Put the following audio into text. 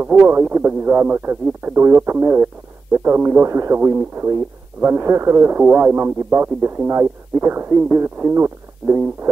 השבוע ראיתי בגזרה המרכזית כדוריות מרץ בתרמילו של שבוי מצרי, ואנשי חיל רפואה עמם דיברתי בסיני מתייחסים ברצינות לממצאים.